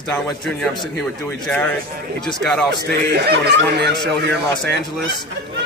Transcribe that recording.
Don West Jr. I'm sitting here with Dewey Jarrett. He just got off stage doing his one-man show here in Los Angeles.